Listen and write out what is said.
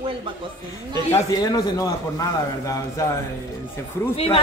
Vuelva a cocinar. Casi ella no se enoja por nada, ¿verdad? O sea, se frustra.